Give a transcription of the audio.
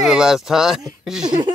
The last time.